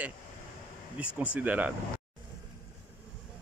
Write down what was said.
Desconsiderada.